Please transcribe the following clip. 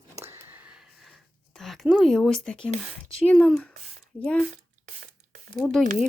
Так, ну і ось таким чином я буду їх.